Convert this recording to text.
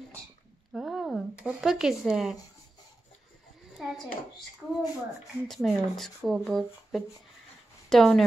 Oh, what book is that? That's her school book. It's my old school book, but donor.